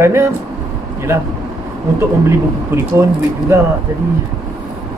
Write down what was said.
Kerana yalah, untuk membeli buku ni pun duit juga. Jadi.